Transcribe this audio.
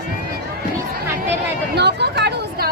नको काढूस.